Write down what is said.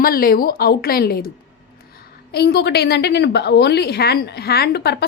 లేవు, అవుట్లైన్ లేదు. ఇంకొకటి ఏంటంటే నేను only hand purpose.